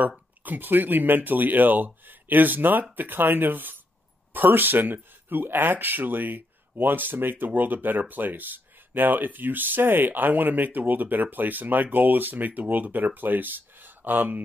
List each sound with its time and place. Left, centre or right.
0.4 s speech: right